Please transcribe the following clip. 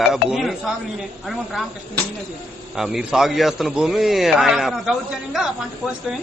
భూమి? సాగు నేనే, హనుమంత రామకృష్ణ నేనే చేశాను. మీరు సాగు చేస్తున్న భూమి ఆయన దౌర్జన్యంగా పంట కోసుకొని.